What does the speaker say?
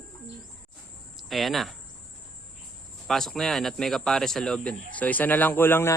Ayan na. Pasok na yan at may kapare sa loob yun. So isa na lang kulang na.